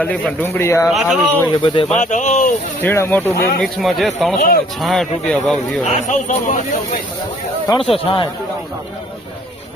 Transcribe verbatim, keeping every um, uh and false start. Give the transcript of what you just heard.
પણ ડુંગળી આ- આવી જ હોય છે બધે પણ. ઝીણા મોટું બે મિક્સમાં છે. ત્રણસો ને છાસઠ રૂપિયા ભાવ થયો છે, ત્રણસો છાસઠ.